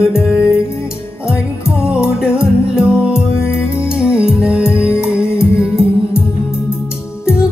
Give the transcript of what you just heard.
Đây anh cô đơn lối này.